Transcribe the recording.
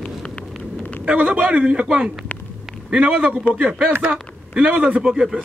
Kwa sababu ardhi ni ya kwangu, ninaweza kupokea pesa, ninaweza nisipokee pesa.